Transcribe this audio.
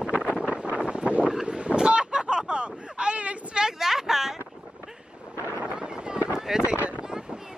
Oh, I didn't expect that. Here, take this.